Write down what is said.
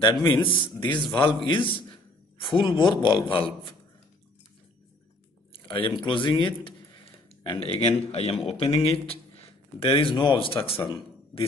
That means this valve is full bore ball valve. I am closing it and again I am opening it. There is no obstruction.